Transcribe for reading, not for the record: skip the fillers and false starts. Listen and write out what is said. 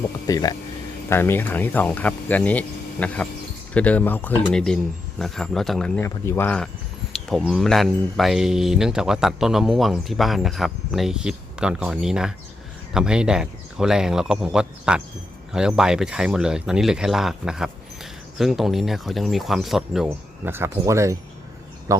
ปกติแหละ แต่มีกระถางที่2ครับคืออันนี้นะครับ คือเดิมเขาเคยอยู่ในดินนะครับ แล้วจากนั้นเนี่ยพอดีว่า ผมดันไปเนื่องจากว่าตัดต้นมะม่วงที่บ้านนะครับ ในคลิปก่อนๆนี้นะ ทำให้แดดเขาแรงแล้วก็ผมก็ตัดเขาเรียกใบไปใช้หมดเลย ตอนนี้เหลือแค่รากนะครับ ซึ่งตรงนี้เนี่ยเขายังมีความสดอยู่นะครับ ผมก็เลย ลอง